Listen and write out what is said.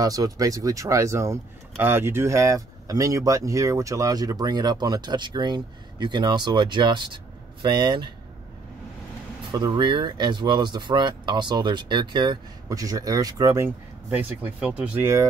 So it's basically Trizone. You do have a menu button here, which allows you to bring it up on a touchscreen. You can also adjust fan for the rear as well as the front. Also, there's air care, which is your air scrubbing, basically filters the air.